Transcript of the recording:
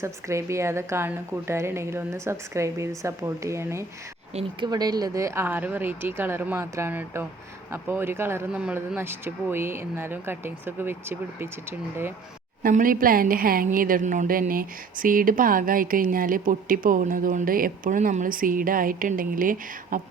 Subscribe ചെയ്യാതെ കാണുന്ന കൂട്ടുകാരുണ്ടെങ്കിൽ ഒന്ന് സബ്സ്ക്രൈബ് ചെയ്ത് സപ്പോർട്ട് ചെയ്യണേ. എനിക്കിവിടെ ഉള്ളത് 6 വെറൈറ്റി കളർ മാത്രമാണ് കേട്ടോ. അപ്പോൾ ഒരു കളറ് നമ്മളത് നശിച്ചു പോയി. എന്നാലും കട്ടിങ്സൊക്കെ വെച്ച് പിടിപ്പിച്ചിട്ടുണ്ട്. നമ്മൾ ഈ പ്ലാന്റ് ഹാങ് ചെയ്തിടുന്നതുകൊണ്ട് തന്നെ സീഡ് പാകമായി കഴിഞ്ഞാൽ പൊട്ടി പോകുന്നതുകൊണ്ട് എപ്പോഴും നമ്മൾ സീഡായിട്ടുണ്ടെങ്കിൽ.